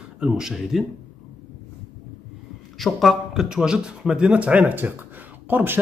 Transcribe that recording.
المشاهدين. شقة كتواجد في مدينة عين عتيق قرب.